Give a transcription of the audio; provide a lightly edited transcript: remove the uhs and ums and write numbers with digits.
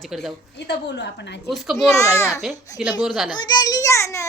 आजीकडे जाऊ. इथं बोलू आपण आजी. उसको बोर हो रहा है यहाँ पे, तिला बोर झाला. उधर ही जाना.